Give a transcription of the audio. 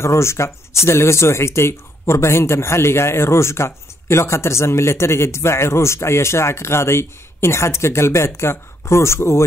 Ruushka. Sida laga soo xigtay warbaahinta maxalliga ee Ruushka, ilo ka tirsan militariga difaaca Ruushka ayaa shaaca ka qaaday in xadka galbeedka Ruushka uu.